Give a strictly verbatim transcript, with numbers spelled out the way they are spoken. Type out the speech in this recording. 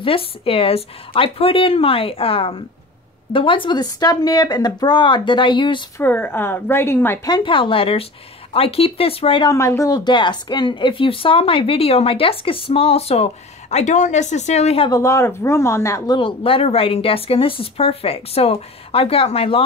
This is, I put in my, um, the ones with the stub nib and the broad that I use for uh, writing my pen pal letters. I keep this right on my little desk. And if you saw my video, my desk is small, so I don't necessarily have a lot of room on that little letter writing desk, and this is perfect. So I've got my long